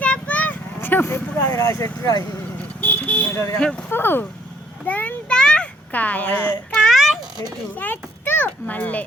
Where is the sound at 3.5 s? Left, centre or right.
Centre.